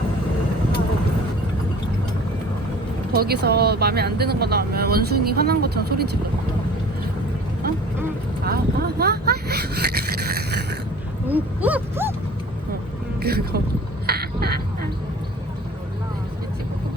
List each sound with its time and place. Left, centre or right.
3.2 s speech: right
8.4 s speech: right
10.3 s a sound: right
11.3 s speech: centre
13.2 s speech: right
14.1 s a sound: right